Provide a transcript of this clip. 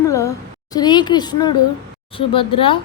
శ్రీకృష్ణుడు సుభద్ర.